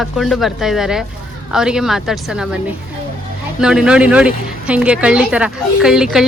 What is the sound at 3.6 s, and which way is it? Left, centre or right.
Speech, centre.